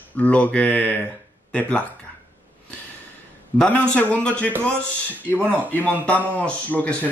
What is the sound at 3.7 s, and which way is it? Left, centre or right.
A man's voice, centre.